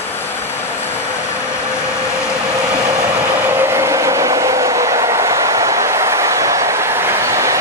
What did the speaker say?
(no speech)